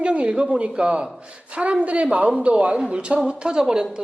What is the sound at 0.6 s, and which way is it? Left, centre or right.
Speech, centre.